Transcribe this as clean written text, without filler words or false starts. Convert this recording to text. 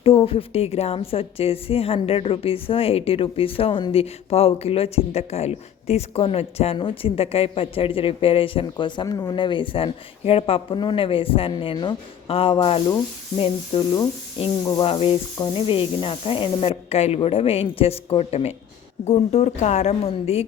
250 grams వచ్చేసి 100 rupees 80 rupees ఉంది పావు కిలో చింతకాయలు తీసుకొని వచ్చాను. చింతకాయ పచ్చడి ప్రిపరేషన్ కోసం నూనె వేసాను. ఇక్కడ పప్పు నూనె వేసాను నేను. ఆవాలు, మెంతులు, ఇంగువ వేసుకొని వేగినాక ఎండుమిరపకాయలు కూడా వేయించేసుకోవటమే. గుంటూరు కారం ఉంది.